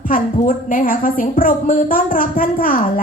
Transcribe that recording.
พันพุทธนะคะขอเสียงปรบมือต้อนรับท่านค่ะ